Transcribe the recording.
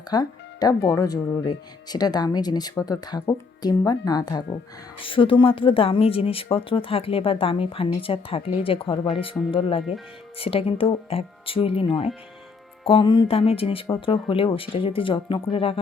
রাখাটা বড় জরুরি, সেটা দামি জিনিসপত্র থাকুক কিংবা না থাকুক। শুধুমাত্র দামি জিনিসপত্র থাকলে বা দামি ফার্নিচার থাকলেই যে ঘর বাড়ি সুন্দর লাগে সেটা কিন্তু অ্যাকচুয়ালি নয়। কম দামি জিনিসপত্র হলেও সেটা যদি যত্ন করে রাখা।